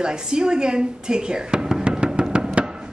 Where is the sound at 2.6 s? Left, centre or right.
Right.